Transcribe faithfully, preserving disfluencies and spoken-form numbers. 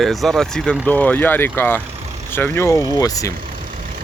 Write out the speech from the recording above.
Зараз їдемо до Яріка, ще в нього вісім.